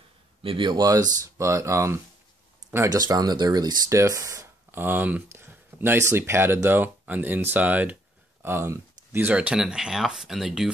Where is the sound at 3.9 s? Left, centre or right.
Right.